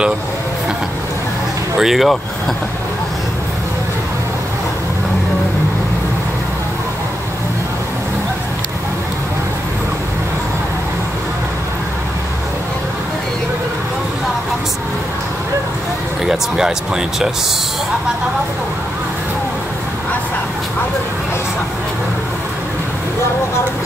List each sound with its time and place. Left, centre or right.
1.8 s speech: centre
16.2 s speech: centre